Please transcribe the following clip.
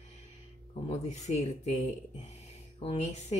¿cómo decirte? Con ese